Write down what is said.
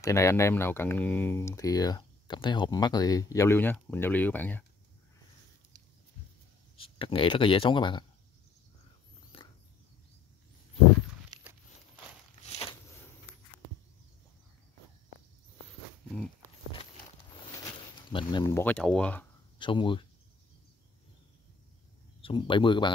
Cái này anh em nào cần thì cảm thấy hợp mắt thì giao lưu nhé, mình giao lưu với các bạn nha. Rất nghệ rất là dễ sống các bạn ạ. Mình bỏ cái chậu 60, 70 các bạn.